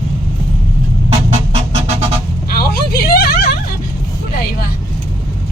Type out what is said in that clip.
เอาแล้วพี่ ผู้ใดวะ